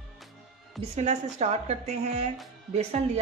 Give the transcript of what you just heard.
बिस्मिल्लाह से स्टार्ट करते हैं। बेसन लिया।